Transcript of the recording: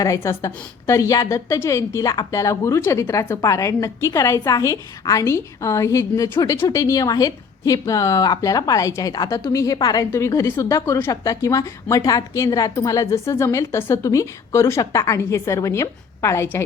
करायचं असतं. तर या दत्त जयंतीला आपल्याला गुरुचरित्राचं पारायण नक्की करायचं आहे आणि हे छोटे छोटे नियम आहेत, हे आपल्याला पाळायचे आहेत. आता तुम्ही हे पारायण तुम्ही घरीसुद्धा करू शकता किंवा मठात, केंद्रात तुम्हाला जसं जमेल तसं तुम्ही करू शकता आणि हे सर्व नियम पाळायचे आहेत.